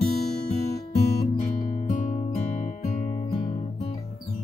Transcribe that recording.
(no speech)